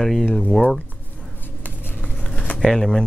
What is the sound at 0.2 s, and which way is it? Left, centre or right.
Speech, centre.